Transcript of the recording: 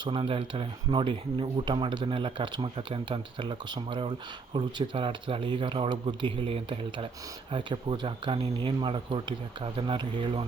ಸುನಂದ ಹೇಳ್ತಾಳೆ, ನೋಡಿ ನೀವು ಊಟ ಮಾಡೋದನ್ನೆಲ್ಲ ಖರ್ಚು ಮಾಡ್ಕತೆ ಅಂತ ಅಂತಿದ್ದಾರಲ್ಲ ಕುಸುಮ ಅವರೇ, ಅವಳು ಅವಳು ಹುಚ್ಚಿ ಥರ ಆಡ್ತಿದ್ದಾಳೆ, ಈಗಾರು ಅವಳಿಗೆ ಬುದ್ಧಿ ಹೇಳಿ ಅಂತ ಹೇಳ್ತಾಳೆ. ಅದಕ್ಕೆ ಪೂಜಾ, ಅಕ್ಕ ನೀನು ಏನು ಮಾಡೋಕೆ ಹೊರಟಿದ್ಯಾ ಅಕ್ಕ, ಅದನ್ನಾರು ಹೇಳು.